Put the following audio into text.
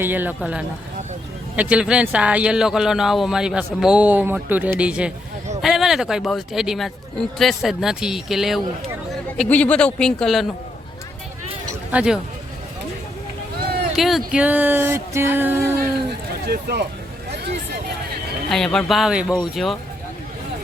Yellow કલરનો. Actually friends, આ yellow કલરનો આવો મારી પાસે બહુ મોટું ટેડી છે. એટલે મને તો કંઈ બહુ ટેડીમાં ઇન્ટરેસ્ટ જ નથી કે લેવું. એક બીજું બતાવું પિંક કલરનું. આ જો, કેવું ક્યુટ. અહીંયા પણ ભાવે બહુ છે હો.